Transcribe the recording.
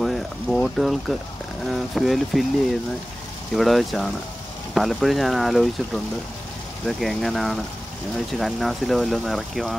ബോട്ടുകൾക്ക് fuel fill ചെയ്യുന്നത് ഇവിടെ വെച്ചാണ്. പലപ്പോഴും ഞാൻ ആലോചിച്ചിട്ടുണ്ട് ഇതൊക്കെ എങ്ങനെയാണ്. ഞാൻ വിചാരിച്ചു കന്നാസിലോ വല്ലതും ഇറക്കി.